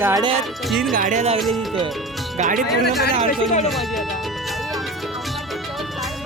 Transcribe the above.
गाड्या, तीन गाड्या लागल्या तिथं. गाडी पूर्णपणे अडकवली.